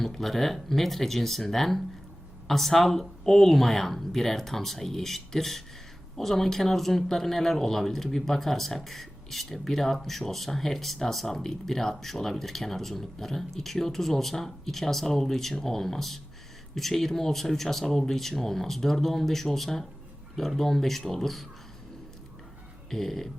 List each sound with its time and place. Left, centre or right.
0.0 s speech: centre
22.9 s speech: centre